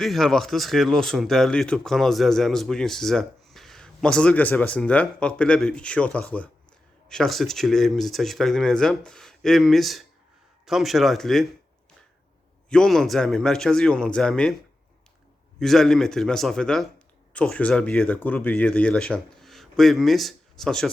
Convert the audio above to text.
Hər vaxtınız xeyirli olsun, dəyərli YouTube kanal izləyicilərimiz. Bu gün sizə Masazır qəsəbəsində bax belə bir iki otaqlı şəxsi tikili evimizi çəkib təqdim edəcəm. Evimiz tam şəraitli, yolla cəmi, mərkəzi yolla cəmi 150 metr məsafədə çox gözəl bir yerdə, quru bir yerdə yerləşən bu evimiz satışa.